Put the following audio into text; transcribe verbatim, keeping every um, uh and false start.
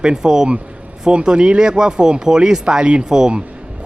เป็นโฟม โฟมตัวนี้เรียกว่าโฟมโพลีสไตรีนโฟม